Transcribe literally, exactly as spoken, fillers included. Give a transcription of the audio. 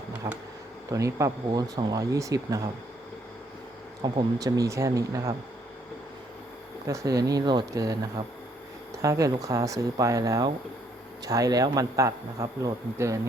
นะครับ ตัวนี้ปรับ boost สองร้อยยี่สิบ นะครับ ของผมจะมีแค่นี้นะครับ ก็คือนี่โหลดเกินนะครับ ถ้าเกิดลูกค้าซื้อไปแล้วใช้แล้วมันตัดนะครับ โหลดมันเกิน